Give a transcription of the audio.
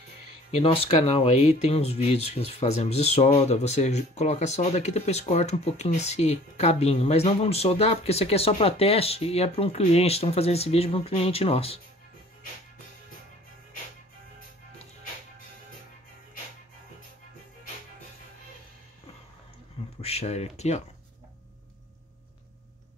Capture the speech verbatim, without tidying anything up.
E nosso canal aí tem uns vídeos que nós fazemos de solda. Você coloca a solda aqui, depois corta um pouquinho esse cabinho. Mas não vamos soldar, porque isso aqui é só para teste e é para um cliente. Estamos fazendo esse vídeo para um cliente nosso. Vamos puxar ele aqui, ó.